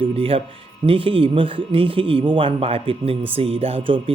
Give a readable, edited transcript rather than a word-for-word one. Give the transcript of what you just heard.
ดูดีครับนิเคอีเมื่อวานบ่ายปิด 14 ดาวโจนส์ปิด